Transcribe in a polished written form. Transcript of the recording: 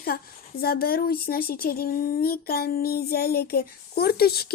Заберуть наші чарівні камізеліки курточки.